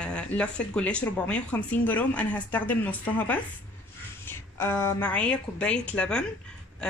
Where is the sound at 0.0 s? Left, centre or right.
Centre.